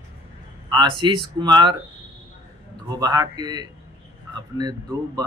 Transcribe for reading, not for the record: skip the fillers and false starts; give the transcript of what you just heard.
आशीष कुमार धोबहा के अपने दो।